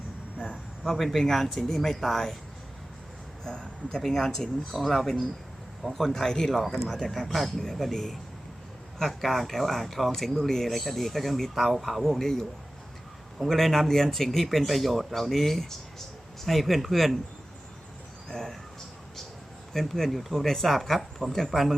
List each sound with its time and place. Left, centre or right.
0.3 s a sound: centre
0.9 s speech: centre
3.4 s speech: centre
6.7 s speech: centre
13.5 s speech: centre
18.3 s speech: centre
19.7 s speech: centre